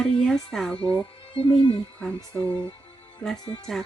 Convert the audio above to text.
ริยสาวกผู้ไม่มีความโศก ปราศจาก